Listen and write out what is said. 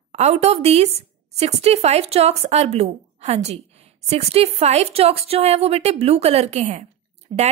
Out of these 65 chalks are blue. हाँ जी, 65 chalks जो हैं वो बेटे ब्लू कलर के हैं।